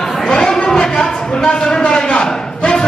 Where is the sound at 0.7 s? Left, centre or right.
Centre.